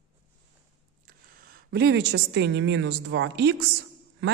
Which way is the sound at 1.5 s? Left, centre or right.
Right.